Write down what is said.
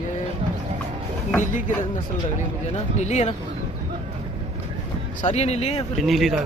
ये नीली की नस्ल लग रही है मुझे ना, नीली है ना, सारी नीली है या फिर नीली?